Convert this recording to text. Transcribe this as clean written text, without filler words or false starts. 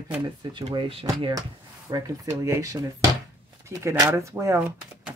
Independent situation here. Reconciliation is peeking out as well. I